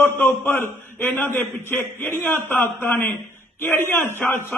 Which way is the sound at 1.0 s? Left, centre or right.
Left.